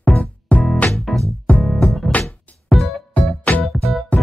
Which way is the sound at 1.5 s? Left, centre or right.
Left.